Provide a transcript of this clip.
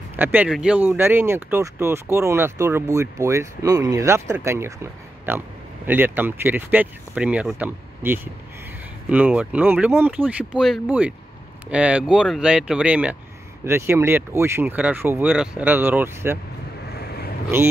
Опять же, делаю ударение к тому, что скоро у нас тоже будет поезд. Ну, не завтра, конечно, там лет там через 5, к примеру, там 10. Ну вот. Но в любом случае поезд будет. Город за это время, за 7 лет очень хорошо вырос, разросся. И